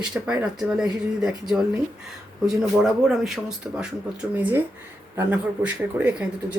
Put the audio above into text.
চেষ্টা পায় রাত্রেবেলা এসে যদি দেখে জল নেই, ওই জন্য বরাবর আমি সমস্ত বাসনপত্র মেজে রান্নাঘর পরিষ্কার করে এখানে দুটো।